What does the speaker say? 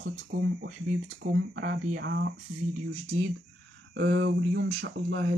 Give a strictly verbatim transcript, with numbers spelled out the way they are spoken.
أختكم وحبيبتكم ربيعة في فيديو جديد. أه واليوم ان شاء الله.